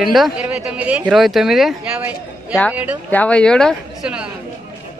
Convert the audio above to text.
2 29 29 57 57 0.